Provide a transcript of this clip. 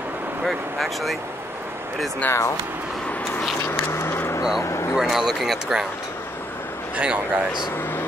Actually, it is now. Well, you are now looking at the ground. Hang on, guys.